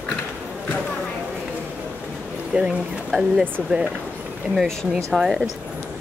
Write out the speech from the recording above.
Feeling a little bit emotionally tired.